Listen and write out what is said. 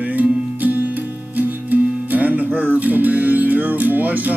And her familiar voice.